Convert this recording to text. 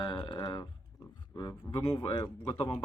Wymów gotową.